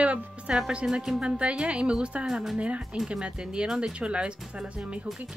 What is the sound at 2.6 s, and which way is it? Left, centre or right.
Speech, right.